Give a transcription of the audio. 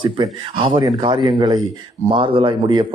அவர் என் காரியங்களை மாறுதலாய் முடிய.